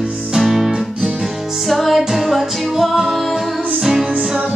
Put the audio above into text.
So I do what you want. Singing.